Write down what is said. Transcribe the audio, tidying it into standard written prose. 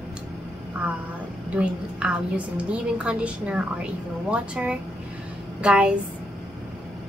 Using leave-in conditioner or even water. Guys,